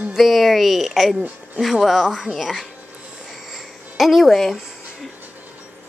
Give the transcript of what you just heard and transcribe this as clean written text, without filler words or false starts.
Very, and well, yeah. Anyway.